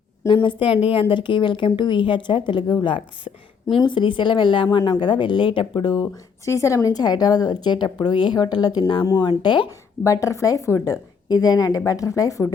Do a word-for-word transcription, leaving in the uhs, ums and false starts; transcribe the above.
నమస్తే అండి అందరికీ, welcome to V H R Telugu vlogs. మేము శ్రీశైలం వెళ్ళాము అన్నాం కదా, వెళ్ళేటప్పుడు శ్రీశైలం నుంచి హైదరాబాద్ వచ్చేటప్పుడు ఏ హోటల్లో తిన్నాము అంటే బటర్ఫ్లై ఫుడ్. ఇదేనండి బటర్ఫ్లై ఫుడ్.